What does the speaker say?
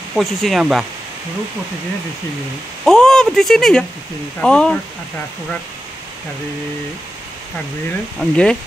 Posisinya, Mbah? Dulu posisinya di sini. Oh, di sini ya? Di sini. Tapi terus ada surat dari Kanwil. Nggih.